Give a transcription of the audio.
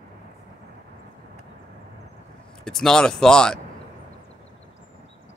It's not a thought.